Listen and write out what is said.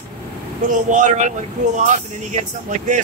Put a little water on it, let it cool off, and then you get something like this.